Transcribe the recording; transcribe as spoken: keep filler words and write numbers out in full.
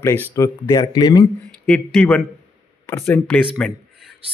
Place. So they are claiming eighty-one percent placement.